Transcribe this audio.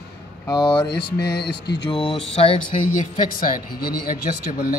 और इसमें इसकी जो साइड्स है ये फिक्स साइड है, यानी एडजस्टेबल नहीं।